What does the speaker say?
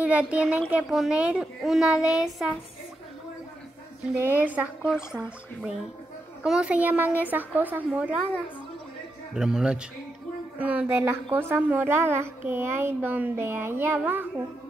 Y le tienen que poner una de esas cosas de... ¿Cómo se llaman esas cosas moradas? Remolacha. No, de las cosas moradas que hay donde allá abajo.